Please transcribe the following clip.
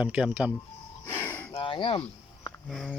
แก้มจำ หน้างาม